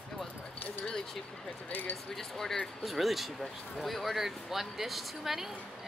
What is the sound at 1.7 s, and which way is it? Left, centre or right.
Speech, left.